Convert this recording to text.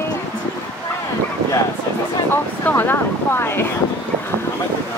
哦，动好像很快。